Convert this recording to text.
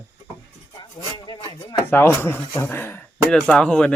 เสา มีแต่เสาเพิ่น